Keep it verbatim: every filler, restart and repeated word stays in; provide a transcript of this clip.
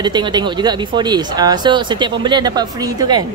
Ada tengok-tengok juga before this. Uh, so setiap pembelian dapat free tu kan?